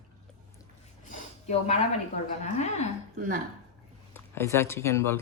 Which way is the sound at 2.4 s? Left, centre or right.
Centre.